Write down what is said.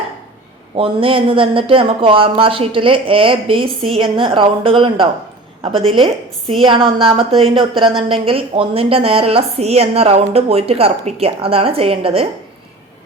1 എന്ന് തന്നിട്ട് നമുക്ക് OMR ഷീറ്റിൽ A, B, C എന്ന് റൗണ്ടുകൾ ഉണ്ടാവും. അപ്പോൾ ഇതിൽ സി ആണ് ഒന്നാമത്തതിന്റെ ഉത്തരം എന്നുണ്ടെങ്കിൽ ഒന്നിന്റെ നേരെയുള്ള സി എന്ന റൗണ്ട് പോയിട്ട് കറുപ്പിക്കുക, അതാണ് ചെയ്യേണ്ടത്.